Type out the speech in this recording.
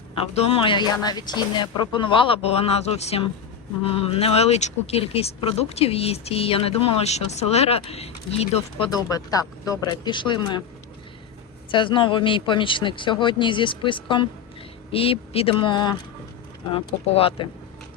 А вдома я навіть їй не пропонувала, бо вона зовсім невеличку кількість продуктів їсть, і я не думала, що селера їй до вподоби. Так, добре, пішли ми. Це знову мій помічник сьогодні зі списком. І підемо купувати.